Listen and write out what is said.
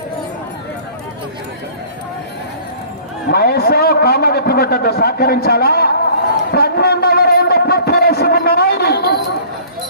మహేష్ కామ కొట్టద్దు, సహకరించాలా? 12వ round పూర్తి చేసుకున్నాయి.